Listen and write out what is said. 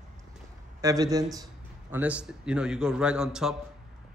evident unless, you know, you go right on top.